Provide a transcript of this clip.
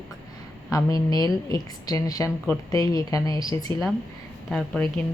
আমি nail extension করতেই এখানে এসেছিলাম। তারপরে কিন্তু।